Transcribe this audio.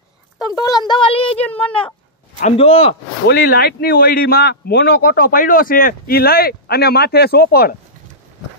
તમે ટોલામાં દવા લઈ આવજો ને મને. આમ જો, ઓલી લાઇટની ઓયડીમાં મોનોકોટો પડ્યો છે, ઈ લઈ અને માથે સોપડ.